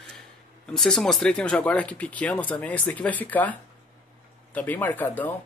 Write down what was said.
Eu não sei se eu mostrei, tem um jaguar aqui pequeno também. Esse daqui vai ficar. Tá bem marcadão.